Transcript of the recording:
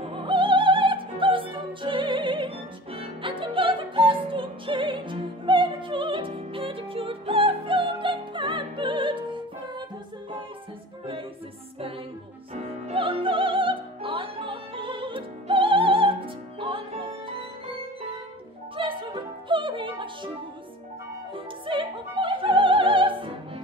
Costume change, and another costume change, manicured, pedicured, perfumed and pampered, feathers, laces, graces, spangles, buckled, unbuckled, hooked, unhooked. Dresser, hurry my shoes, zip up my dress.